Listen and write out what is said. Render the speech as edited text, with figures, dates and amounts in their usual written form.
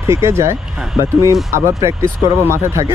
থেকে যায় বা তুমি আবার প্র্যাকটিস করো বা মাথায় থাকে।